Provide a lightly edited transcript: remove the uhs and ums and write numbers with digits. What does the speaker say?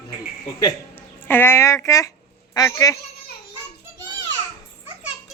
Okay. Okay okay.